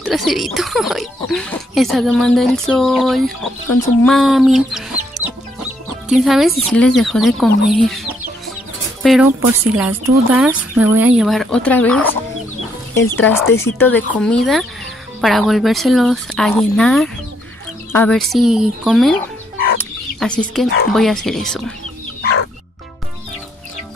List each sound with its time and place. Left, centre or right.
0.0 s speech: centre
6.0 s speech: centre
13.1 s speech: centre
19.8 s chicken: centre
20.9 s speech: centre
22.2 s music: left